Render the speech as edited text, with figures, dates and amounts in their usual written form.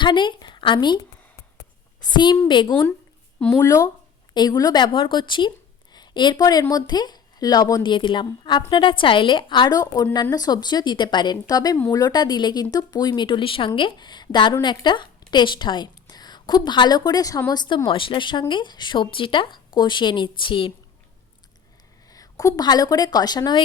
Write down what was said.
এখানে আমি সিম, বেগুন, মূলো এইগুলো ব্যবহার করছি। এরপর এর মধ্যে লবণ দিয়ে দিলাম। আপনারা চাইলে আরও অন্যান্য সবজিও দিতে পারেন, তবে মূলোটা দিলে কিন্তু পুঁই মেটুলির সঙ্গে দারুণ একটা টেস্ট হয়। খুব ভালো করে সমস্ত মশলার সঙ্গে সবজিটা কষিয়ে নিচ্ছি। খুব ভালো করে কষানো হয়ে।